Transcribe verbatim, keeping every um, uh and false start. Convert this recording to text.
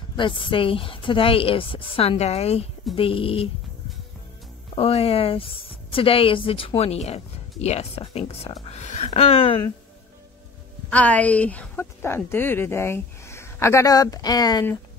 Let's see. Today is Sunday, the, oh yes, today is the twentieth. Yes, I think so. Um, I, what did I do today? I got up and